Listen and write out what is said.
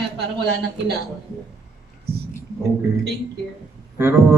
Parang wala nang kailangan. Okay. Thank you. Pero